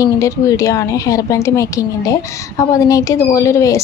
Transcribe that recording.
ഒരു വീഡിയോ ആണ്, hair band മേക്കിങ്ങിന്റെ. അപ്പോൾ അതിനായിട്ട് ഇതുപോലൊരു വേസ്റ്റ്